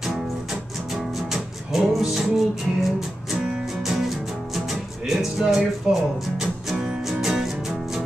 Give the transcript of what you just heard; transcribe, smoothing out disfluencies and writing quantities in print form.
Homeschool kid, it's not your fault.